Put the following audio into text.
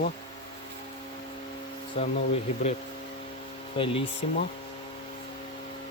Це новий гібрид Фелісімо.